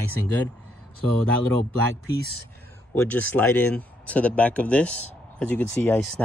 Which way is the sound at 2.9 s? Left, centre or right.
Centre.